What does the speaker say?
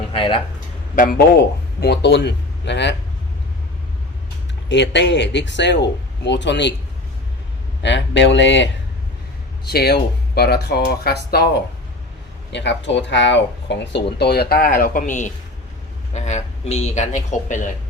ไทยละแบมโบโมตุนนะฮะ เอเต้ดิกเซลโมโทนิก นะเบลเล เชลปตทคาสตอล เนี่ยครับโททาวของศูนย์โตโยต้าเราก็มี นะฮะมีกันให้ครบไปเลย